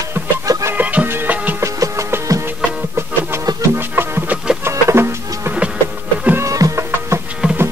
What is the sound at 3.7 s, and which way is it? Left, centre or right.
Music, right.